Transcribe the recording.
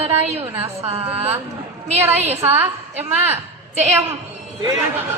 ได้อยู่นะคะ มีอะไรอีกคะ เอมม่าเจเอ็ม